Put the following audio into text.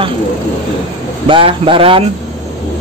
Mbah Baran.